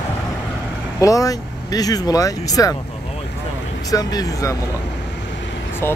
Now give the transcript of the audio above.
Bular 500 bular, ikkisi ham. Ikkisi ham 500 dan bular.